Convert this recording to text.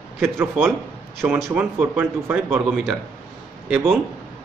ক্ষেত্রফল সমান সমান 4.25 বর্গমিটার এবং